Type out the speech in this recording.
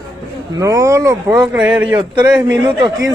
No lo puedo creer yo. 3 minutos 15.